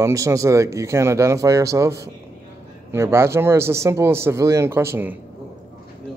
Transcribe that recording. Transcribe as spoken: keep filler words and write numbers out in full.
I'm just gonna say, like, you can't identify yourself and your badge number. It's a simple civilian question.